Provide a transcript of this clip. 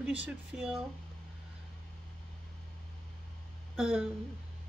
You should feel.